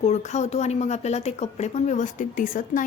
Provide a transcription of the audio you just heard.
कोळखा होतो आणि मग आपल्याला ते कपडे पण व्यवस्थित दिसत नाही.